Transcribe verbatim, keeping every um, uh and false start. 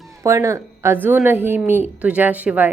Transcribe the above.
पण अजूनही मी तुझ्याशिवाय.